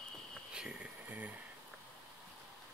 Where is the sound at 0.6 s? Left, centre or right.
Centre.